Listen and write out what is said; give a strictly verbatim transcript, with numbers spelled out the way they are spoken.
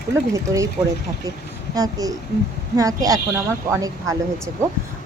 ভেতরেই পড়ে থাকে। এখন আমার অনেক ভালো হয়েছে গো।